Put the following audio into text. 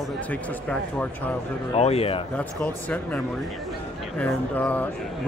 That takes us back to our childhood. Oh yeah. That's called scent memory. And